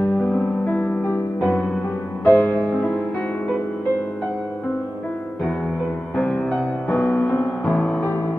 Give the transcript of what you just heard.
(no speech)